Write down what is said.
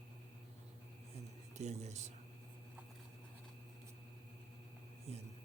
Yan, ito yan guys. Yan.